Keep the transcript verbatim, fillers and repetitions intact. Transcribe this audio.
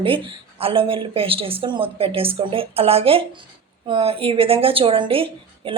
అల్లం వెల్లుల్లి పేస్ట్ వేసుకొని మూత పెట్టేసుకోండి. అలాగే ఈ విధంగా చూడండి. ఇలా.